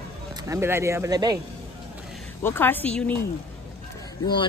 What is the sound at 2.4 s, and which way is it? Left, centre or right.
Speech, centre.